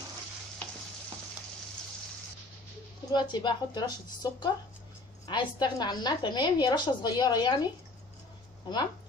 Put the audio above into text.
دلوقتي بقى أحط رشه السكر، عايز استغنى عنها تمام، هي رشه صغيرة يعني، تمام.